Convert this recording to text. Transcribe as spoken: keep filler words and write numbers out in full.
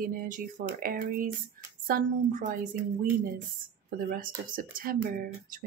Energy for Aries, Sun, Moon, Rising, Venus for the rest of September.